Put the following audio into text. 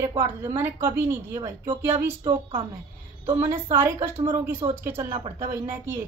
को 8 दे दो, मैंने कभी नहीं दिए भाई, क्योंकि अभी स्टॉक कम है, तो मैंने सारे कस्टमरों की सोच के चलना पड़ता है भाई, ना कि।